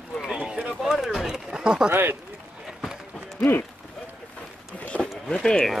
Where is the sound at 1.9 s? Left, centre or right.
Right.